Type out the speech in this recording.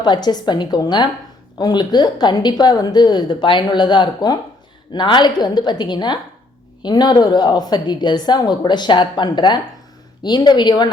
Purchase பண்ணிக்கோங்க. உங்களுக்கு கண்டிப்பாக வந்து இது பயனுள்ளதாக இருக்கும். நாளைக்கு வந்து பார்த்திங்கன்னா இன்னொரு ஒரு ஆஃபர் டீட்டெயில்ஸாக உங்கள் கூட ஷேர் பண்ணுறேன். இந்த வீடியோவை.